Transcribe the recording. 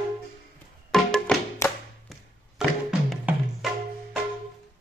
(no speech)